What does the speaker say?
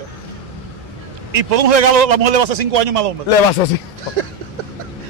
Y por un regalo la mujer le va a hacer 5 años más al hombre. Le va a hacer 5.